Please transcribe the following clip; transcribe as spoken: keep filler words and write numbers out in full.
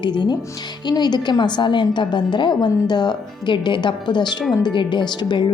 ಇಟ್ಟಿದ್ದೀನಿ. ಇನ್ನು ಇದಕ್ಕೆ ಮಸಾಲೆ ಅಂತ ಬಂದರೆ ಒಂದು ಗೆಡ್ಡೆ ದಪ್ಪದಷ್ಟು, ಒಂದು ಗೆಡ್ಡೆಯಷ್ಟು ಬೆಳ್ಳುಳ್ಳಿ.